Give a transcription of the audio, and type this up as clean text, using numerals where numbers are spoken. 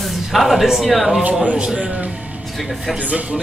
Harter Diss hier an die Front. Ich krieg eine fette Rückrunde.